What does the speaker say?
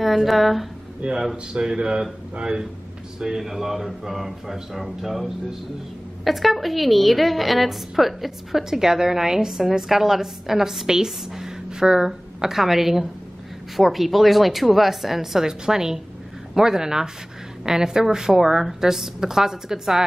And yeah, I would say that I stay in a lot of five-star hotels. This is, it's got what you need, and it's put together nice, and it's got a lot of enough space for accommodating four people. There's only two of us, and so there's plenty, more than enough. And if there were four, the closet's a good size.